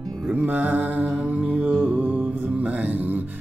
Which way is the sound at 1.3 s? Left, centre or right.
Right.